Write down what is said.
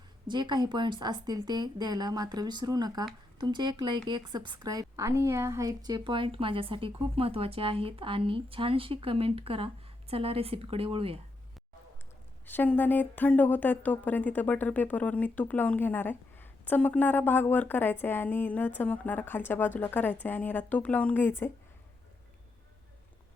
जे काही पॉईंट्स असतील ते द्यायला मात्र विसरू नका. तुमचे एक लाईक, एक सबस्क्राईब आणि या हाईपचे पॉईंट माझ्यासाठी खूप महत्त्वाचे आहेत आणि छानशी कमेंट करा. चला रेसिपीकडे वळूया. शेंगदाणे थंड होत आहेत तोपर्यंत इथं बटर पेपरवर मी तूप लावून घेणार आहे. चमकणारा भाग वर करायचा आहे आणि न चमकणारा खालच्या बाजूला करायचा आहे आणि याला तूप लावून घ्यायचं आहे.